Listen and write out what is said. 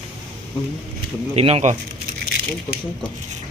Uy, Tingnan ko. Uy, kusog ka.